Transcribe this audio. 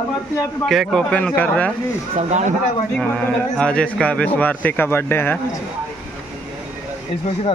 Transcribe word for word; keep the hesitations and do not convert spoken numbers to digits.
Cake open कर रहा है। आज इसका विश्व भारती का बर्थडे है।